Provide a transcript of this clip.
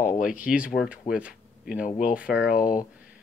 Like, he's worked with, you know, Will Ferrell,